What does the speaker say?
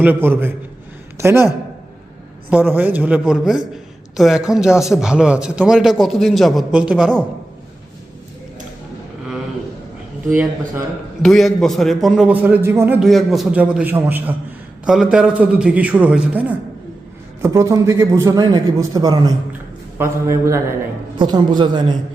ঝুলে পড়বে, তাই না? বড় হয়ে ঝুলে পড়বে। তো এখন যা আছে ভালো আছে। তোমার এটা কতদিন যাবত বলতে পারো? 2-1 বছর। 2-1 বছরে, 15 বছরের জীবনে 2-1 বছর যাবত এই সমস্যা। তাহলে 13-14 থেকেই শুরু হয়েছে, তাই না? তো প্রথম দিকে বুঝো নাই নাকি বুঝতে পারো নাই? প্রথমে বোঝা যায় নাই। প্রথমে বোঝা যায় নাই।